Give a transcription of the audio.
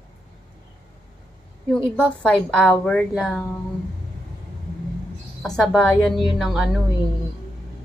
Yung iba, 5 hour lang. Kasabayan yun ng ano eh.